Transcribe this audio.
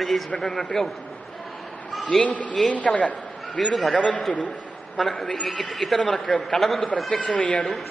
చేసి పెట్టినట్టుగా ఉంటుంది. ఏం కలగాలి? వీడు భగవంతుడు, ఇతను మన కళ్ళ ముందు ప్రత్యక్షమయ్యాడు.